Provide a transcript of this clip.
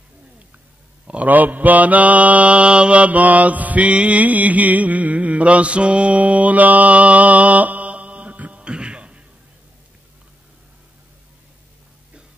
ربنا وابعث فيهم رسولا.